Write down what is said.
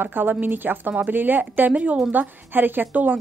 Markalı minik avtomobili ilə dəmir yolunda hərəkətdə olan.